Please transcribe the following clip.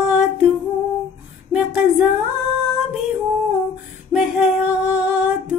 हूँ, मैं क़ज़ा भी हूँ, मैं हयात।